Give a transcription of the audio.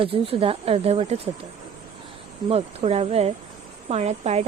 अजूनसुद्धा अर्धवटच होतं. मग थोडा वेळ पाण्यात पाय.